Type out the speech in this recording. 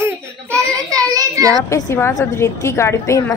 यहाँ पे शिवांश और धृति गाड़ी पे ही।